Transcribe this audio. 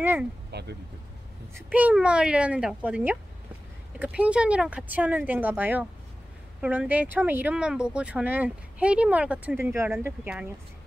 마드리드. 스페인 마을이라는 데 왔거든요. 그러니까 펜션이랑 같이 하는 데인가 봐요. 그런데 처음에 이름만 보고 저는 해리 마을 같은 데인 줄 알았는데 그게 아니었어요.